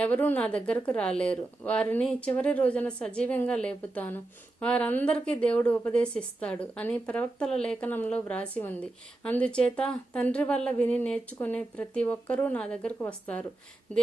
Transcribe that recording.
ఎవరూ నా దగ్గరకు రాలేరు. వారిని చివరి రోజున సజీవంగా లేపుతాను. వారందరికీ దేవుడు ఉపదేశిస్తాడు అని ప్రవక్తల లేఖనంలో వ్రాసి ఉంది. అందుచేత తండ్రి వల్ల విని నేర్చుకునే ప్రతి ఒక్కరూ నా దగ్గరకు వస్తారు.